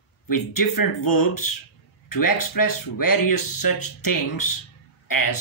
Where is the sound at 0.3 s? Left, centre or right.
Left.